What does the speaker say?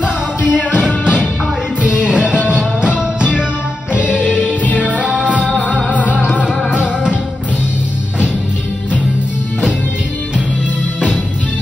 打拼，爱拼才会赢。